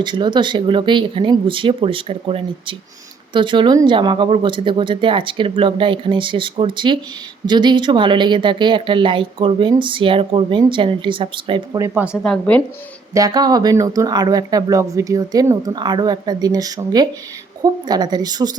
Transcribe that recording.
ছিল, তো সেগুলোকেই এখানে গুছিয়ে পরিষ্কার করে নিচ্ছি। তো চলুন, জামা কাপড় গোছাতে গোছাতে আজকের ব্লগটা এখানে শেষ করছি। যদি কিছু ভালো লেগে থাকে একটা লাইক করবেন, শেয়ার করবেন, চ্যানেলটি সাবস্ক্রাইব করে পাশে থাকবেন। দেখা হবে নতুন আরও একটা ব্লগ ভিডিওতে, নতুন আরও একটা দিনের সঙ্গে খুব তাড়াতাড়ি। সুস্থ।